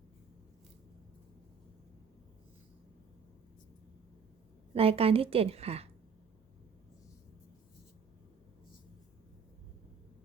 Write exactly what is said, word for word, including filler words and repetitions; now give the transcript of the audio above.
รายการที่เจ็ดค่ะ